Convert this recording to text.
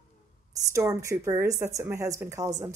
Stormtroopers, that's what my husband calls them.